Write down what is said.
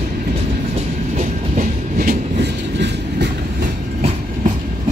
(no speech)